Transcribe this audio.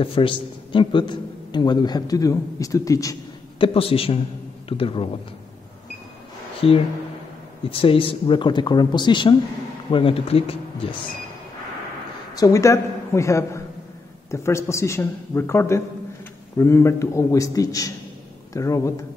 The first input, and what we have to do is to teach the position to the robot. Here it says record the current position. We're going to click yes. So with that, we have the first position recorded. Remember to always teach the robot.